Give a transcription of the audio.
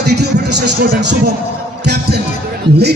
দ্বিতীয় ওভারটা শেষ করবেন শুভম, ক্যাপ্টেন।